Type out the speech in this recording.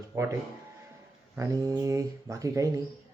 Spot आहे आणि बाकी काही नाही.